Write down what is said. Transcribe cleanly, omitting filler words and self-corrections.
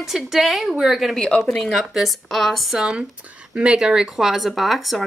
Today we're going to be opening up this awesome Mega Rayquaza box, so